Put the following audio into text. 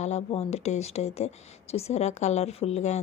బాగుంది టేస్ట్ అయితే. చూసారా కలర్ఫుల్గా.